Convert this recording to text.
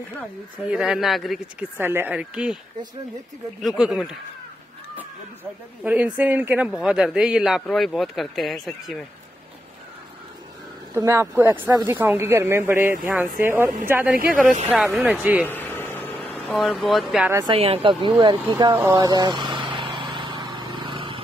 ये रहा नागरिक चिकित्सालय अर्की। रुको एक मिनट। और इनसे इनके ना बहुत दर्द है, ये लापरवाही बहुत करते हैं सच्ची में। तो मैं आपको एक्स्ट्रा भी दिखाऊंगी घर में बड़े ध्यान से, और ज्यादा नहीं किया करो, खराब नहीं होना चाहिए। और बहुत प्यारा सा यहाँ का व्यू है अर्की का। और।